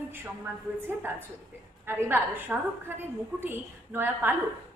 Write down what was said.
সম্মান রয়েছে তার ঝুলিতে। আর এবার শাহরুখ খানের মুকুটেই নয়া পালক।